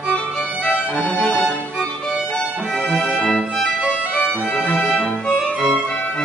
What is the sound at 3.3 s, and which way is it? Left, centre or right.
Music, centre.